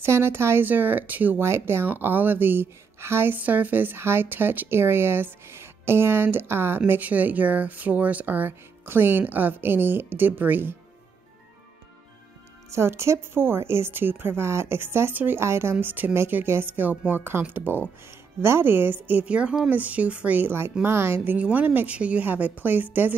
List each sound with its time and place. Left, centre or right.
0.0 s a woman's voice: right
0.7 s speech: right
1.4 s a woman's voice: right
1.9 s speech: right
3.3 s speech: right
6.9 s speech: right
12.7 s a woman's voice: right
15.8 s speech: right
16.4 s speech: right
16.7 s speech: right
19.2 s a woman's voice: right
20.4 s a woman's voice: right
21.2 s a woman's voice: right
22.2 s speech: right